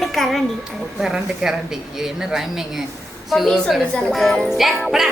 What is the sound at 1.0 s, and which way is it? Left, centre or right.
A woman's voice, centre.